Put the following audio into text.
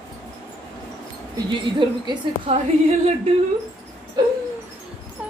ये इधर भी कैसे खा रही है लड्डू।